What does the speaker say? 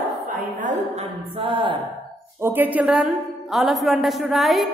Final answer. Okay children, all of you understood, right?